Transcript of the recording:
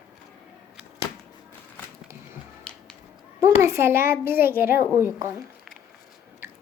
Bu mesela bize göre uygun.